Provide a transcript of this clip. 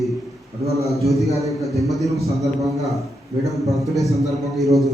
అటువల జ్యోతి గారి యొక్క జన్మదినం సందర్భంగా, మేడం బర్త్డే సందర్భంగా ఈరోజు.